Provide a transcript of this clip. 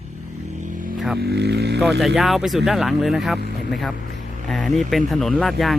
ครับ ก็จะยาวไปสุดด้านหลังเลยนะครับ เห็นไหมครับ นี่เป็นถนนลาดยาง